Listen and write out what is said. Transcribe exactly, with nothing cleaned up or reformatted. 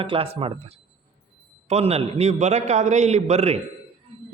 Class ಮಾಡ್ತಾರೆ ಫೋನ್ನಲ್ಲಿ. ನೀವು ಬರೋಕ್ಕಾದರೆ ಇಲ್ಲಿ ಬರ್ರಿ.